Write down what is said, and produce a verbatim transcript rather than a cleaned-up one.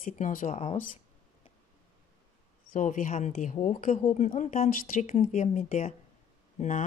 Sieht nur so aus. So, wir haben die hochgehoben und dann stricken wir mit der Nadel.